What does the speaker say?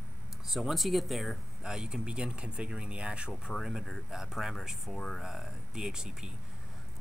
So once you get there, you can begin configuring the actual parameters for DHCP.